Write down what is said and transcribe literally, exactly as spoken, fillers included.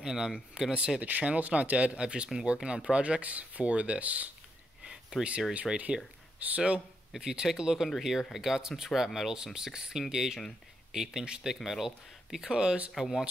And I'm gonna say the channel's not dead. I've just been working on projects for this three series right here. So if you take a look under here, I got some scrap metal, some sixteen gauge and eighth inch thick metal, because I want